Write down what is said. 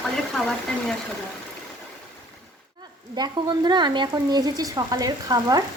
সকালের খাবারটা নিয়ে আসা যাক। দেখো বন্ধুরা, আমি এখন নিয়ে এসেছি সকালের খাবার।